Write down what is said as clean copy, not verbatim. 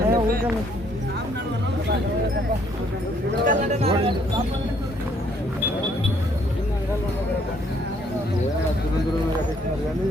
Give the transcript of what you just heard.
దూరం దూరం కట్టేస్తున్నారు కానీ.